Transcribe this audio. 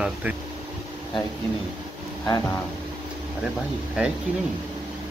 है कि नहीं, है ना? अरे भाई है कि नहीं?